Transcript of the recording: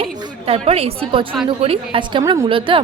তারপর এসি পছন্দ করি। আজকে আমরা মূলত।